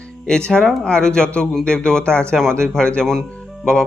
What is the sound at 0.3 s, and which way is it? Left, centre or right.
Speech, centre.